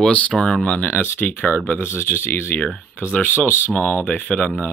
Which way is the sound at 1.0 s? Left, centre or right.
Left.